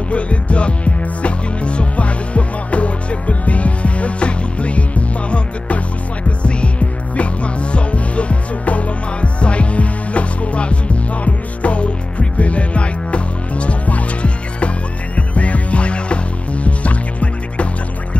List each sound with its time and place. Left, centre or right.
0.1 s music: left